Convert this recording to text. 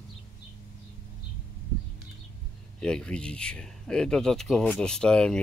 Jak widzicie. Dodatkowo dostałem